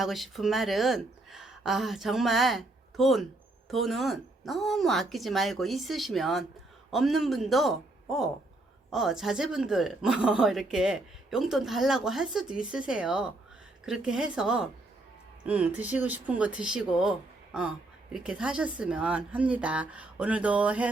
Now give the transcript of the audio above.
하고 싶은 말은 정말 돈은 너무 아끼지 말고 있으시면 없는 분도 자제분들 뭐 이렇게 용돈 달라고 할 수도 있으세요. 그렇게 해서 드시고 싶은 거 드시고 이렇게 사셨으면 합니다. 오늘도.